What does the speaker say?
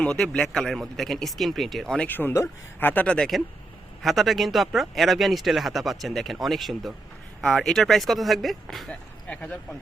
মধ্যে ব্ল্যাক কালারের মধ্যে দেখেন স্কিন প্রিন্টের অনেক সুন্দর। হাতাটা দেখেন, হাতাটা কিন্তু আপনারা অ্যারাবিয়ান স্টাইলের হাতা পাচ্ছেন, দেখেন অনেক সুন্দর। আর এটার প্রাইস কত থাকবে? 1050।